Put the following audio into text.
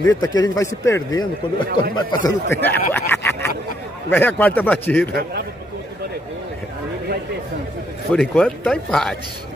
Aqui a gente vai se perdendo quando vai passando o tempo. Vai a quarta batida. Por enquanto tá empate.